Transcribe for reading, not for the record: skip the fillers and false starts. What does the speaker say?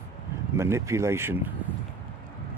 Manipulation.